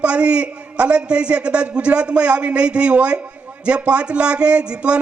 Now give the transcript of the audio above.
પાછી અલગ થઈ છે, કદાચ ગુજરાતમાં આવી નહીં થઈ હોય. જે 5 લાખે જીતવાના.